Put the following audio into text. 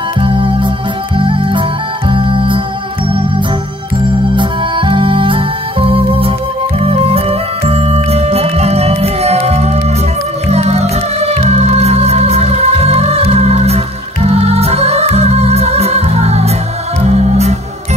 여러분 안녕하세요. 반갑습니다.